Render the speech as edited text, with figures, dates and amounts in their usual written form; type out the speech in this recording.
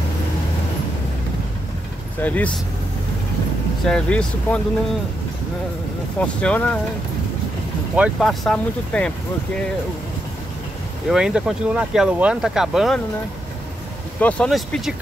Serviço quando não funciona, não pode passar muito tempo, porque eu ainda continuo naquela, o ano tá acabando, né? E tô só no speed.